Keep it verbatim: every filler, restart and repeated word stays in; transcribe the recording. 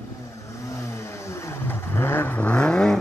(no speech)